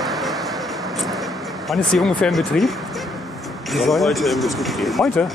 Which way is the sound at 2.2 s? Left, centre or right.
Centre.